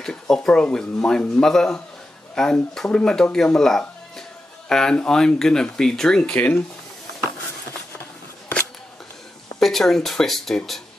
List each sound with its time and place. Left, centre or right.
0.0 s speech: centre
6.3 s speech: left
9.6 s speech: centre